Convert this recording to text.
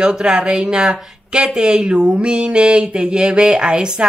Otra reina que te ilumine y te lleve a esa